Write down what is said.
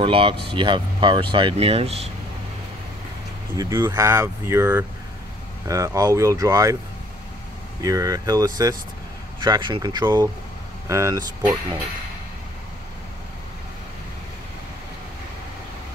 Locks, you have power side mirrors. You do have your all-wheel drive, your hill assist, traction control, and sport mode.